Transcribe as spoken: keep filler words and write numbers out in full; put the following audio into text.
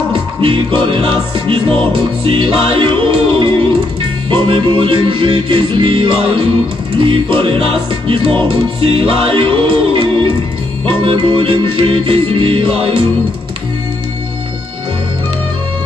Ніколи нас не зможуть силою, бо ми будем жити з милою. Ніколи нас не зможуть силою, бо ми будем жити з милою.